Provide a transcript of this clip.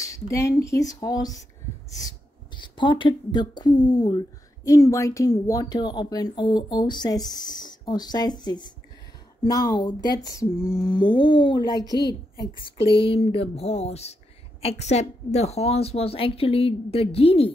Then his horse spotted the cool, inviting water of an oasis. "Now that's more like it," exclaimed the horse. Except the horse was actually the genie.